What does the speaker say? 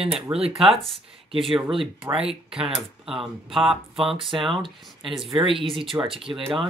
That really cuts, gives you a really bright kind of pop funk sound, and is very easy to articulate on.